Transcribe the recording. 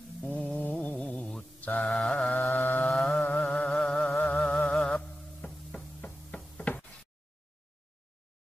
Ucap.